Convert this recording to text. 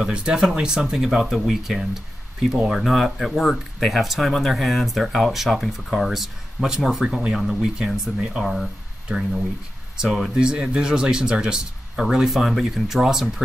There's definitely something about the weekend. People are not at work, they have time on their hands, they're out shopping for cars much more frequently on the weekends than they are during the week. So these visualizations are really fun, but you can draw some pretty